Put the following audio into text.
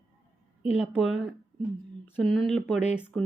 ఇలా సున్నుండల పొడి వేసుకుంటే.